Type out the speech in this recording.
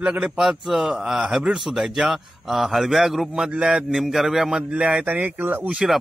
आपल्याकडे 5 हायब्रिड सुद्धा आहेत, ज्या हळव्या ग्रुपमधल्या आहेत, निमगरव्यामधल्या आहेत आणि एक उशिरा.